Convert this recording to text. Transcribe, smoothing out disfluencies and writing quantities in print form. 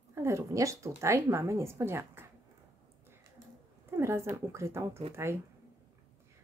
Ale również tutaj mamy niespodziankę. Tym razem ukrytą tutaj.